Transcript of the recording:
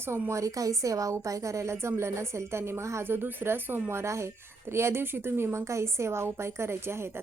सोमवारी काही सेवा उपाय करायला जमलं नसेल त्यांनी मग हा जो दुसरा सोमवार आहे तर या दिवशी तुम्ही मग काही सेवा उपाय करायचे आहेत.